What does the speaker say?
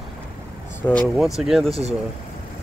So once again, this is a